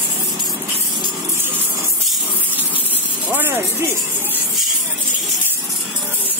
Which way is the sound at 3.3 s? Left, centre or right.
Right.